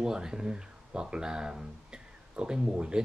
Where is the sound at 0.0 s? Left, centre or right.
Centre.